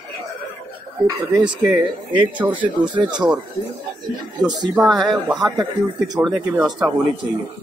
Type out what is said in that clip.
कि प्रदेश के एक छोर से दूसरे छोर की जो सीमा है वहाँ तक की उनकी छोड़ने की व्यवस्था होनी चाहिए।